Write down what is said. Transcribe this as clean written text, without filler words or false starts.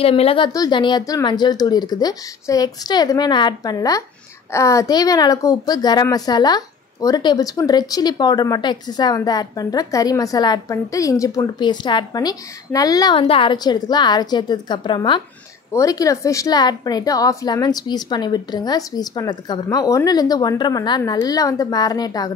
இதில் மிளகாத்தூள், தனியாத்தூள், மஞ்சள் தூள் இருக்குது. ஸோ எக்ஸ்ட்ரா எதுவுமே நான் ஆட் பண்ணல. தேவையான அளவுக்கு உப்பு, garam masala, 1 table spoon red chilli powder மட்டும் எக்ஸஸாக வந்து ஆட் பண்ணுறேன். கறி மசாலா ஆட் பண்ணிட்டு இஞ்சி பூண்டு பேஸ்ட்டு ஆட் பண்ணி நல்லா வந்து அரைச்சி எடுத்துக்கலாம். அரைச்சி எடுத்ததுக்கப்புறமா 1 கிலோ ஃபிஷ்ஷில் ஆட் பண்ணிவிட்டு of lemon squeeze பண்ணி விட்டுருங்க. ஸ்வீஸ் பண்ணதுக்கப்புறமா 1லேருந்து 1.5 மணி நேரம் நல்லா வந்து மேரினேட் ஆகட்டும்.